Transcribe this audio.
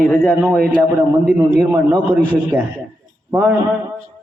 રજા ન હોય એટલે આપણે મંદિરનું નિર્માણ ન કરી શક્યા, પણ.